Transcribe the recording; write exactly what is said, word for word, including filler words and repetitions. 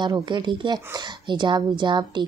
होके, ठीक है, हिजाब विजाब।